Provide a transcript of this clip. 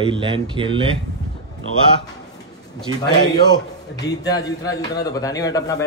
भाई लैन खेलने नोवा जीत के आई हो। जीतना जीतना जीतना तो पता नहीं, बट अपना।